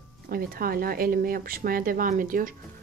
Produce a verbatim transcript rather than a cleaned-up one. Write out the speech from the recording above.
Evet, hala elime yapışmaya devam ediyor.